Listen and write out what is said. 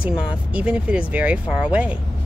Moth, even if it is very far away.